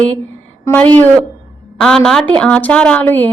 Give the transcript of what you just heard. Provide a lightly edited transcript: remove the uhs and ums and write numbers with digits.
మరియు ఆనాటి ఆచారాలు.